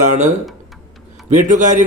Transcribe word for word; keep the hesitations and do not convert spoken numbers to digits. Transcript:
ആണ്. വീട്ടുകാര്യം.